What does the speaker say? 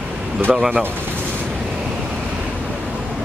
The dog run out.